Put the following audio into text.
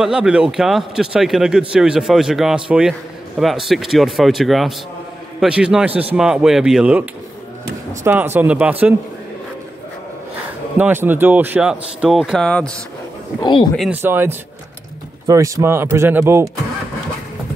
But lovely little car, just taken a good series of photographs for you, about 60 odd photographs. But she's nice and smart wherever you look. Starts on the button. Nice on the door shuts, door cards. Oh, inside, very smart and presentable.